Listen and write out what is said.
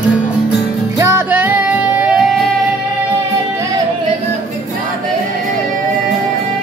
Cade, che cade.